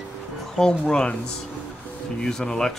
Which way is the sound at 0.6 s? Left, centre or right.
Centre.